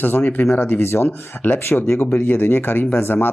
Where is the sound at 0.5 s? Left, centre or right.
Left.